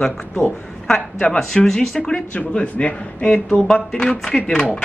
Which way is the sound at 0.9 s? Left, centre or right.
Centre.